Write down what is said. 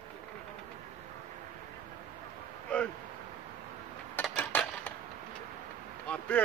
А ты?